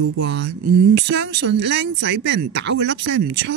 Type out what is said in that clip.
啩？唔相信僆仔俾人打會粒聲唔出。